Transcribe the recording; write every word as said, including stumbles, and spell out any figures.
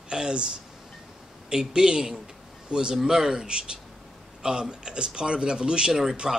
As a being who has emerged um, as part of an evolutionary process.